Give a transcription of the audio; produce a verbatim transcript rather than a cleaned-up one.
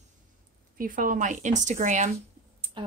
If you follow my Instagram,